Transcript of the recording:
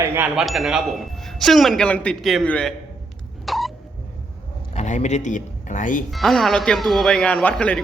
งานวัดกันนะครับผม ซึ่งมันกำลังติดเกมอยู่เลย อะไรไม่ได้ติดอะไร เอาล่ะเราเตรียมตัวไปงานวัดกันเลยดี